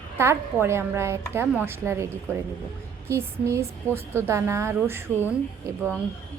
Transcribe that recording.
তারপরে আমরা একটা মশলা রেডি করে নেব। কিশমিশ, পোস্তদানা, রসুন এবং